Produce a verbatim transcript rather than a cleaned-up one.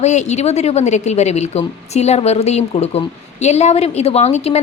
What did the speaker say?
അവയെ ഇരുപത് രൂപ നിരക്കിൽ വരെ വിൽക്കും. ചിലർ വെറുതെയും കൊടുക്കും. എല്ലാവരും ഇത് വാങ്ങിക്കുമെന്ന്.